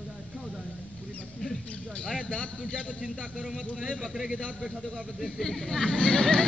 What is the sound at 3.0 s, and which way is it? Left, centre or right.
A man's voice, right.